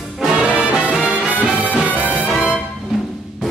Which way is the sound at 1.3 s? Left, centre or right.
Right.